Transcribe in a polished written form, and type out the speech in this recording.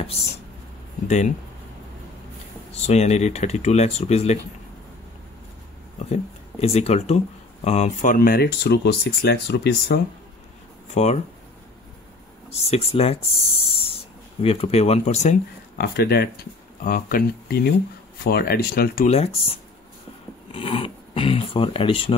Then so यहाँनिर 32 lakhs rupees लेख्ने, okay, is equal to for married सुरुको 6 lakhs rupees छ। For 6 lakhs we have to pay 1%. After that, continue for additional 2 lakhs, for additional.